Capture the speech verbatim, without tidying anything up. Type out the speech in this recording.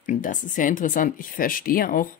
Das ist ja interessant. Ich verstehe auch